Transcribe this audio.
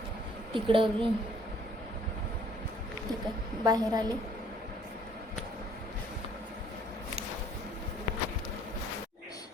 तिकडं ठीक आहे, बाहेर आले.